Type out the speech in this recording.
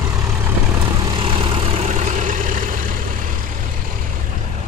(no speech)